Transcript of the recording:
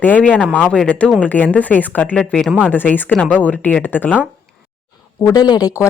தேவையான மாவு எடுத்து உங்களுக்கு எந்த சைஸ் கட்லெட் வேணுமோ அந்த சைஸ்க்கு நம்ம உருட்டி எடுத்துக்கலாம். உடல் எடை.